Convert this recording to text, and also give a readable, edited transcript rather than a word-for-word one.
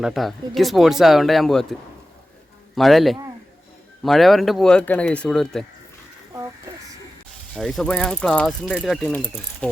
കേട്ടാ. എനിക്ക് സ്പോർട്സ് ആയതുകൊണ്ട് ഞാൻ പോകാത്ത. മഴയല്ലേ, മഴ പറഞ്ഞിട്ട് പോവാക്കാണ് കേസ് ഇവിടെ ഒരുത്തൻ. ഗൈസ്, അപ്പോൾ ഞാൻ ക്ലാസ്സിന്റെ ആയിട്ട് കട്ട് ചെയ്യുന്നുണ്ട് കേട്ടോ.